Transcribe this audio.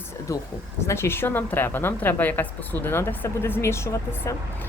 Духу. Значить, що нам треба? Нам треба якась посудина, де все буде змішуватися.